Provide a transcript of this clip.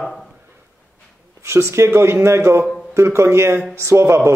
Wszystkiego innego, tylko nie Słowa Bożego.